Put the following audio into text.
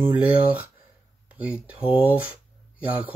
Müller, Friedhof.